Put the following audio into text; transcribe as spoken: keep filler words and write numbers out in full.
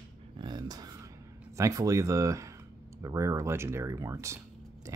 And thankfully the, the rare or legendary weren't.